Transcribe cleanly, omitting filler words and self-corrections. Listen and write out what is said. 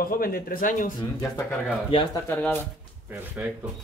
Joven de 3 años. Ya está cargada. Ya está cargada. Perfecto.